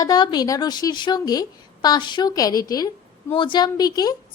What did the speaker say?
সাদা বেনারসির সঙ্গে 500 ক্যারেটের মোজাম্বিকে।